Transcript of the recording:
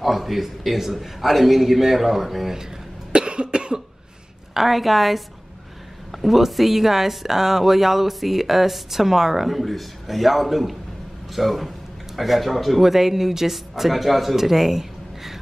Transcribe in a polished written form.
I was pissed instantly. I didn't mean to get mad, but I was like, man. All right, guys. We'll see you guys. Well, y'all will see us tomorrow. Remember this. And y'all knew. So, I got y'all too. Well, they knew just I got y'all too. Today.